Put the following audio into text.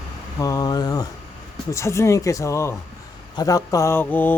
차주님께서 바닷가하고